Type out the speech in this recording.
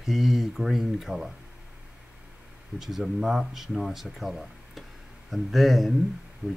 Pea green colour, which is a much nicer colour. And then we